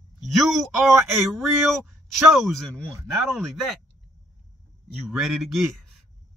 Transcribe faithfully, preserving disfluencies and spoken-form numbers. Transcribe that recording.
You are a real chosen one. Not only that, you ready to give.